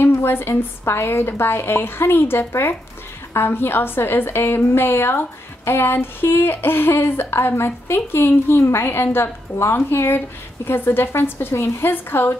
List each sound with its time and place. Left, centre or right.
0.0 s speech: left
11.5 s a woman's voice: left
11.9 s speech: left